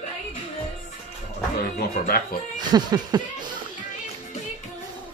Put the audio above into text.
I was going for a backflip.